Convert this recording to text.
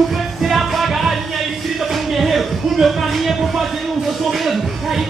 Você apaga a linha escrita por um guerreiro. O meu caminho é vou fazer, eu sou mesmo. Aí.